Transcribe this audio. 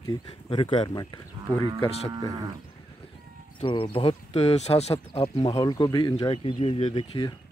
की रिक्वायरमेंट पूरी कर सकते हैं। तो बहुत साथ साथ आप माहौल को भी इंजॉय कीजिए। ये देखिए।